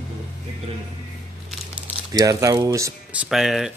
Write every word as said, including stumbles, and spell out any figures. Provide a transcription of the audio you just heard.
Biar tahu spek.